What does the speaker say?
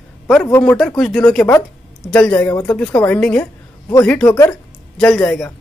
पर वो मोटर कुछ दिनों के बाद जल जाएगा, मतलब जो उसका वाइंडिंग है वो हीट होकर जल जाएगा।